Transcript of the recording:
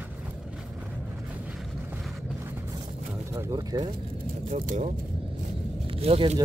자, 이렇게 되었고요. 여기 이제.